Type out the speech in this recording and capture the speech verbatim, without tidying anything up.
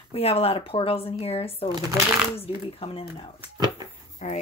We have a lot of portals in here, so the boogaloos do be coming in and out. All right.